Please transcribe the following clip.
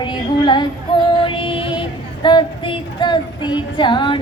കുളക്കോഴി തത്തി തത്തി ചാടി.